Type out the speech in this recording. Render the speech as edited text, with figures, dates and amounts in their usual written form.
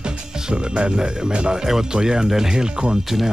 Så, men jag menar, återigen, det är en hel kontinent.